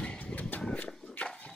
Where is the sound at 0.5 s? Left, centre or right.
Left.